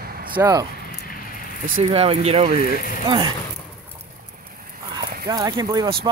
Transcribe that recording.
So, let's see how we can get over here. God, I can't believe I spotted.